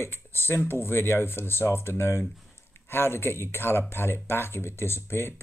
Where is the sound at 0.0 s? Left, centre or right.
Left.